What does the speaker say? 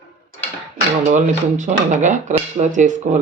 ఉలవల్ని కొంచెం ఇలాగా క్రష్లా చేసుకోవాలి.